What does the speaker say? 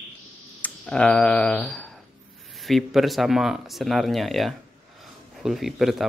fiber sama senarnya ya, full fiber.